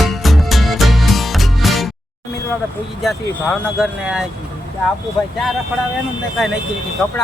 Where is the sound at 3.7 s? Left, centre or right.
Centre.